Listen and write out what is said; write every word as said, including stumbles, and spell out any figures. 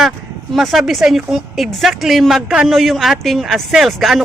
Masabi sa inyo kung exactly magkano yung ating uh, sales, gaano.